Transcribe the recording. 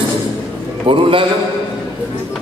Por un lado,